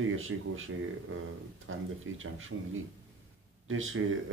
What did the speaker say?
这个时候是谈得非常顺利，这是。